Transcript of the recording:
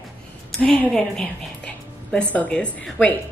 Okay. Let's focus. Wait.